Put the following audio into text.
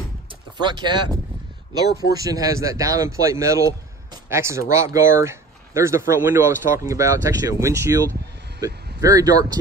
The front cap, lower portion has that diamond plate metal, acts as a rock guard. There's the front window I was talking about. It's actually a windshield, but very dark.